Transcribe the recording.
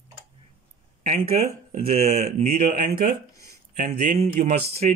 Anchor, the needle anchor, and then you must thread.